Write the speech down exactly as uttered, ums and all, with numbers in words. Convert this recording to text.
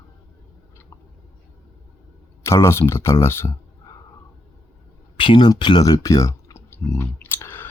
달라스입니다. 달라스. P는 필라델피아. 음.